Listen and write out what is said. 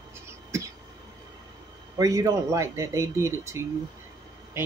Or you don't like that they did it to you. And